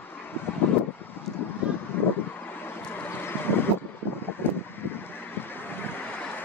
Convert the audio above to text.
(no speech)